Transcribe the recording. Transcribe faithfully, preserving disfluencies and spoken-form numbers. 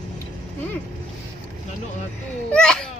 Hmm. Nanok satu.